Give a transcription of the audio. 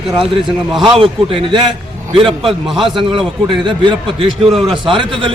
ರಾಜರಿ ಸಂಘ ಮಹಾ ಒಕ್ಕೂಟ ಏನಿದೆ, ಬೀರಪ್ಪ ಮಹಾಸಂಘಗಳ ಒಕ್ಕೂಟ ಏನಿದೆ, ಬೀರಪ್ಪ ದೇಶನೂರವರ ಸಾರಥ್ಯದಲ್ಲಿ.